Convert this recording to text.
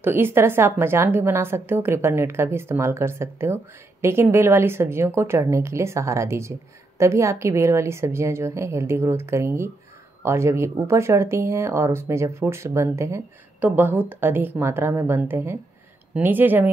तो इस तरह से आप मचान भी बना सकते हो, क्रीपर नेट का भी इस्तेमाल कर सकते हो, लेकिन बेल वाली सब्जियों को चढ़ने के लिए सहारा दीजिए, तभी आपकी बेल वाली सब्जियां जो हैं हेल्दी ग्रोथ करेंगी। और जब ये ऊपर चढ़ती हैं और उसमें जब फ्रूट्स बनते हैं तो बहुत अधिक मात्रा में बनते हैं। नीचे ज़मीन।